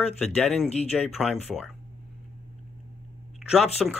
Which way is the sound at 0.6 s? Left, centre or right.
Left.